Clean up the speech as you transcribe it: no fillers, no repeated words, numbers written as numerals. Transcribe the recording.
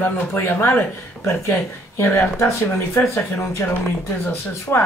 Vanno poi a male perché in realtà si manifesta che non c'era un'intesa sessuale.